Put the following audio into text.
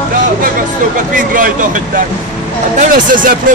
De a ragasztókat mind rajta hagyták. Hát nem lesz ezzel probléma.